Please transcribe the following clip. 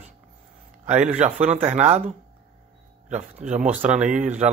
Aí ele já foi lanternado, já mostrando aí, já